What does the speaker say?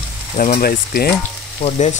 Lemon రైస్కి. 4 days.